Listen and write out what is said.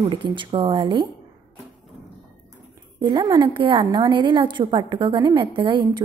ఉడికించుకోవాలి. ఇలా మనకి అన్నం అనేది ఇలా పట్టుకోగానే మెత్తగా.